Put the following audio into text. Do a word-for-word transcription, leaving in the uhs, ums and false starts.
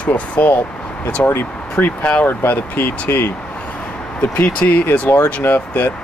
To a fault, it's already pre-powered by the P T. The P T is large enough that